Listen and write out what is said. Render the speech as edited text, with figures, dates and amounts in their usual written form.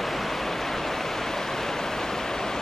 (no speech)